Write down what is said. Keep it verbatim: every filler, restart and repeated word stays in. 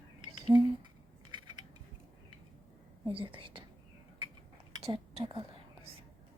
এই যে দুইটা, চারটা কালার।